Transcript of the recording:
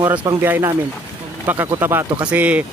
Oras pang biyahe namin paka Cotabato kasi.